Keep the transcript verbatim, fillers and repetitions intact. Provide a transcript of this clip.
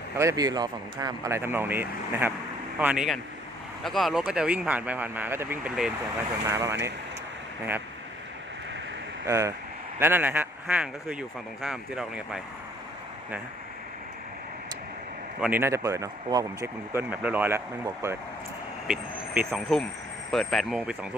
แล้วก็จะไปยืนรอฝั่งตรงข้ามอะไรทำนองนี้นะครับ ประมาณนี้กัน แล้วก็รถก็จะวิ่งผ่านไปผ่านมา ก็จะวิ่งเป็นเลนสวนไปสวนมาประมาณนี้นะครับ เออ และนั่นแหละฮะ ห้างก็คืออยู่ฝั่งตรงข้ามที่เรากำลังจะไปนะ วันนี้น่าจะเปิดเนาะ เพราะว่าผมเช็คบน Google Map เรียบร้อยแล้วแม่งบอกเปิด ปิด ปิดสองทุ่ม เปิดแปดโมงปิดสองทุ่ม